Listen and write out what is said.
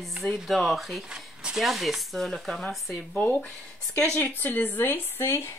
Doré. Regardez ça, là, comment c'est beau. Ce que j'ai utilisé, c'est